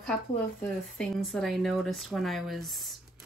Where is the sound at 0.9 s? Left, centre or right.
Centre.